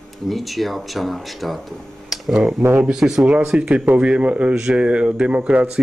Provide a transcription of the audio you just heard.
Ničia občana štátu. Mohol by si súhlasiť, keď poviem, že demokracia